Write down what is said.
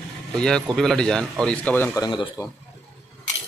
तो यह है कॉपी वाला डिज़ाइन और इसका वजन करेंगे दोस्तों।